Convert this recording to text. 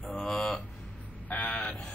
And